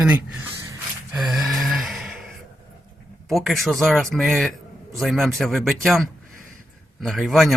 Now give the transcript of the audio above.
Поки що зараз ми займемося вибиттям, нагріванням.